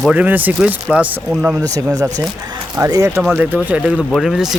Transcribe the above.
বডির মধ্যে sequence plus ওড়নার মধ্যে সিকোয়েন্স আছে। আর এই একটা মাল দেখতে পাচ্ছ, এটা কিন্তু বডির মধ্যে।